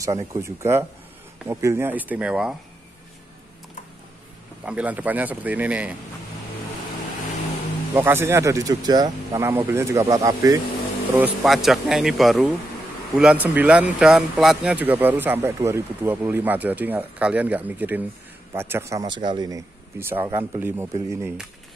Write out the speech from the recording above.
Bisa nego juga. Mobilnya istimewa. Tampilan depannya seperti ini nih. Lokasinya ada di Jogja, karena mobilnya juga plat AB. Terus pajaknya ini baru bulan 9 dan platnya juga baru sampai 2025. Jadi kalian nggak mikirin pajak sama sekali nih. Misalkan beli mobil ini.